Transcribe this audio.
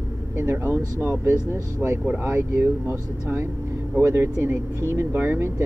in their own small business, like what I do most of the time, or whether it's in a team environment.